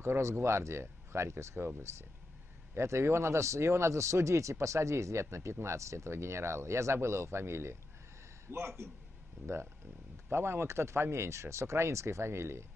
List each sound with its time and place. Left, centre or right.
0.0 s speech: right
1.9 s speech: right
2.7 s speech: right
5.3 s a man's voice: right
10.3 s speech: right